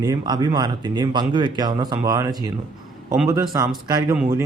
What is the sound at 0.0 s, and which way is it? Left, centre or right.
Speech, centre.